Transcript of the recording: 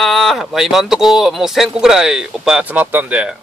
まあ今んとこもう1000個ぐらいおっぱい集まったんで。